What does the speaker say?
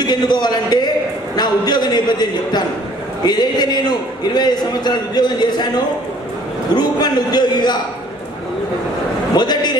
ఎన్నుకోవాలంటే నా ఉద్యోగ నేపథ్యం చెప్తాను. ఏదైతే నేను 25 సంవత్సరాలు ఉద్యోగం చేశానో, గ్రూప్ 1 ఉద్యోగిగా మొదటి